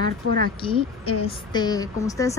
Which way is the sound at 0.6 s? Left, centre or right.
Centre.